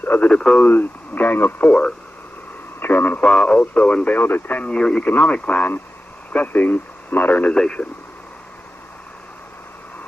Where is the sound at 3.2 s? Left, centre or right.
Centre.